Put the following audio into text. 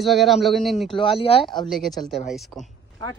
वगैरह हम लोगों ने निकलवा लिया है, अब लेके चलते हैं भाई इसको।